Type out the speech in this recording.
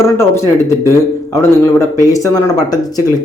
Internet option എടുത്തിട്ട് അവിടെ നിങ്ങളിവിടെ പേസ്റ്റ് എന്ന് പറയുന്ന ബട്ടൺ വെച്ച് ക്ലിക്ക്.